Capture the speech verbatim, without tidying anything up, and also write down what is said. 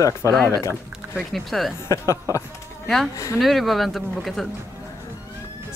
Förra veckan. För att knipsa dig. Ja, men nu är det bara att vänta på att boka tid.